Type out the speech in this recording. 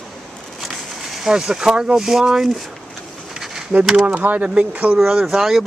Has the cargo blind. Maybe you want to hide a mink coat or other valuable.